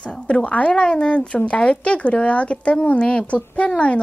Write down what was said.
그리고 아이라인은 좀 얇게 그려야 하기 때문에 붓펜 라이너.